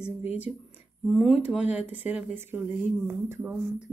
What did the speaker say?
Um vídeo muito bom, já é a terceira vez que eu leio, muito bom, muito.